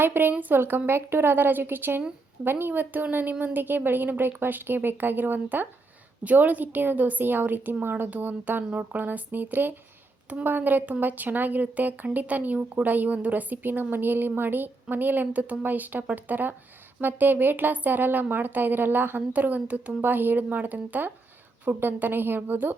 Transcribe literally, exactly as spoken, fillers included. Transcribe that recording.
Hi friends, welcome back to Radharaju Kitchen. ಬನ್ನಿ, ಇವತ್ತು ನಾನು ನಿಮ್ಮೊಂದಿಗೆ ಬೆಳಗಿನ ಬ್ರೇಕ್ಫಾಸ್ಟ್ಗೆ ಬೇಕಾಗಿರುವಂಥ ಜೋಳದ ಹಿಟ್ಟಿನ ದೋಸೆ ಯಾವ ರೀತಿ ಮಾಡೋದು ಅಂತ ನೋಡ್ಕೊಳ್ಳೋಣ ಸ್ನೇಹಿತರೆ. ತುಂಬ ಅಂದರೆ ತುಂಬ ಚೆನ್ನಾಗಿರುತ್ತೆ. ಖಂಡಿತ ನೀವು ಕೂಡ ಈ ಒಂದು ರೆಸಿಪಿನ ಮನೆಯಲ್ಲಿ ಮಾಡಿ, ಮನೆಯಲ್ಲಂತೂ ತುಂಬ ಇಷ್ಟಪಡ್ತಾರೆ. ಮತ್ತು ವೇಟ್ ಲಾಸ್ ಯಾರೆಲ್ಲ ಮಾಡ್ತಾಯಿದ್ದೀರಲ್ಲ ಅಂಥವ್ರಿಗಂತೂ ತುಂಬ ಹೇಳಿದ್ ಮಾಡಿದಂಥ ಫುಡ್ ಅಂತಲೇ ಹೇಳ್ಬೋದು.